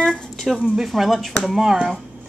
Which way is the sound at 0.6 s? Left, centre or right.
Centre.